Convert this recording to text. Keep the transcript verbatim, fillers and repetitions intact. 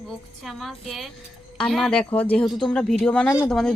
বকছে আমাকে। আর না দেখো, যেহেতু তোমরা ভিডিও বানানো, তোমাদের।